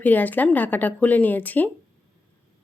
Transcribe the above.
ফিরে আসলাম, ঢাকাটা খুলে নিয়েছি।